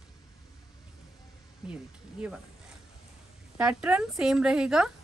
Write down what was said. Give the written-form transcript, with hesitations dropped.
ये देखिए, ये वाला पैटर्न सेम रहेगा।